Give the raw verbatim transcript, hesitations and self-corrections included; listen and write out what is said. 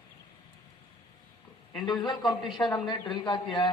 Individual competition हमने drill का किया है।